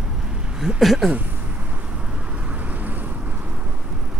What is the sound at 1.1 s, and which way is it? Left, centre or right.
Vehicle, right.